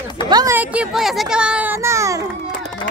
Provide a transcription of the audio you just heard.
Vamos, equipo, ya sé que van a ganar.